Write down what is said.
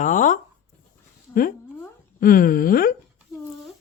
응? 응?